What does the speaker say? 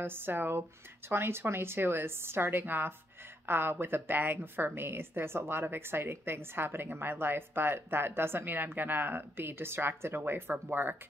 So 2022 is starting off with a bang for me. There's a lot of exciting things happening in my life, but that doesn't mean I'm gonna be distracted away from work.